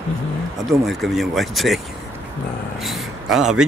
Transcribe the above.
A domāju, ka viņiem vajadzēja. Nē. Viņi.